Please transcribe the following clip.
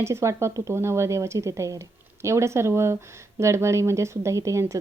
त्यांचीच वाट पाहत होतो. नवरदेवाची इथे तयारी. एवढ्या सर्व गडबडीमध्ये सुद्धा इथे ह्यांचं.